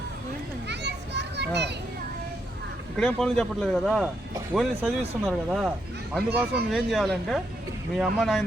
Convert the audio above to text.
ఇక్కడేం పనులు చెప్పట్లేదు కదా, ఓన్లీ చదివిస్తున్నారు కదా. అందుకోసం నువ్వేం చేయాలంటే మీ అమ్మ నాయన.